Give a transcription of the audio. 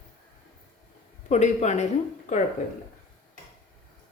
പൊടിയുപ്പാണേലും കുഴപ്പമില്ല.